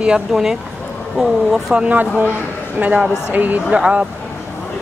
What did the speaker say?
يردونه، ووفرنا لهم ملابس عيد، لعاب.